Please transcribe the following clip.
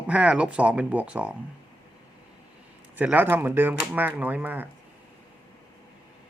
5ลบ2เป็นบวก2เสร็จแล้วทำเหมือนเดิมครับมากน้อยมาก